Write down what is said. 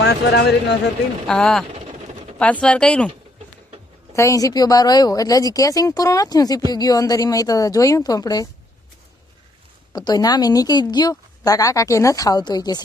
5 વાર આવી રીતના અસર થઈ ને? હા, 5 વાર કર્યું થઈ સીપીઓ બાર આવ્યો. એટલે હજી કેસિંગ પૂરું નથી થયું, સીપીઓ ગયો અંદર એમાં. એ તો જોયું તો આપણે, તો નામે નીકળી જ ગયો. તાર કાકા કે નથી આવતો એ કે.